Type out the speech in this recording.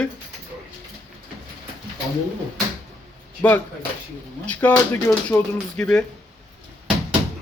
Tam oldu mu? Bak, çıkardı görmüş olduğunuz gibi.